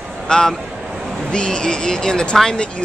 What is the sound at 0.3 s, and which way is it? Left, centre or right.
A man's voice, centre.